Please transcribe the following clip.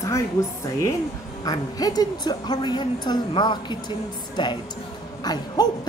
I was saying, I'm heading to Oriental Market instead. I hope